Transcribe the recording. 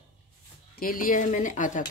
तेल लिया है मैंने आधा।